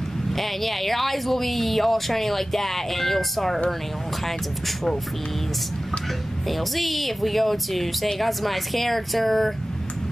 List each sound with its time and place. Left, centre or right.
0.4 s speech: centre
6.5 s speech: centre